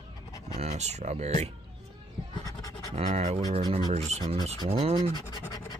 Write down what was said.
Strawberry. Alright, what are our numbers on this one?